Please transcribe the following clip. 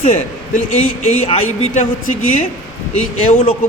তাহলে এই আইবিটা হচ্ছে গিয়ে এই এও।